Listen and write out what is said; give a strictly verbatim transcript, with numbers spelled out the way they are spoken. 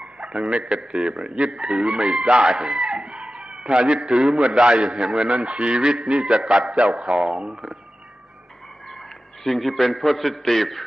ทั้ง negative ยึดถือไม่ได้ ถ้ายึดถือเมื่อใดเมื่อนั้นชีวิตนี้จะกัดเจ้าของ สิ่งที่เป็น positive.